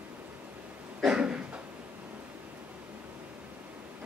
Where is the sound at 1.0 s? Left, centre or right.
Centre.